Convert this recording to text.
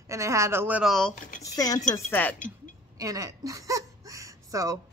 And it had a little Santa set in it. So.